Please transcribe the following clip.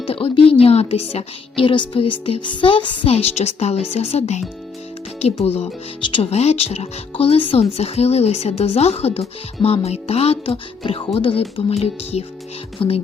Обійнятися і розповісти все-все, що сталося за день. Так і було, щовечора, коли сонце хилилося до заходу, мама й тато приходили по малюків. Вони